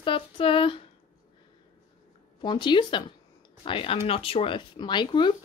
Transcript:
that want to use them. I'm not sure if my group